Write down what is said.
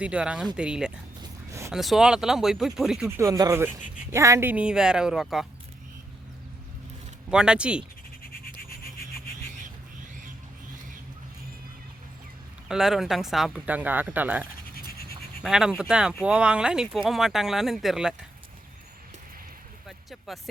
சுற்றிட்டு வராங்கன்னு தெரியல. அந்த சோளத்தெல்லாம் போய் போய் பொறுக்கி விட்டு வந்துடுறது. ஏன்டி நீ வேற ஒரு பக்கம் போண்டாச்சி. எல்லோரும் வந்துட்டாங்க, சாப்பிட்டாங்க ஆக்கட்டால. மேடம் இப்போ தான் போவாங்களா நீ போக மாட்டாங்களான்னு தெரில. பச்சை பசு.